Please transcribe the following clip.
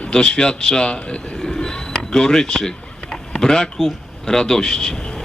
Doświadcza goryczy, braku radości.